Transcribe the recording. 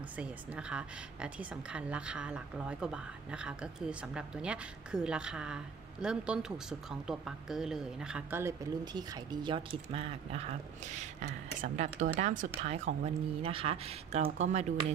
เศสนะคะและที่สำคัญราคาหลักร้อยกว่าบาทนะคะ ก็คือสำหรับตัวเนี้ยคือราคาเริ่มต้นถูกสุดของตัวปาร์เกอร์เลยนะคะ ก็เลยเป็นรุ่นที่ขายดียอดฮิตมากนะคะ สำหรับตัวด้ามสุดท้ายของวันนี้นะคะ เราก็มาดูใน